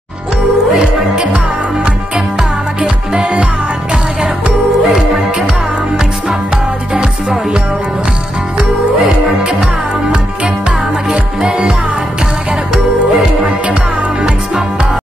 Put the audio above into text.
Ooh, ma che va, ma che va, ma che bella, gotta get ooh, ma che va, makes my body dance for you. Ooh, ma che va, ma che va, ma che bella, gotta get ooh, ma che va, makes my body.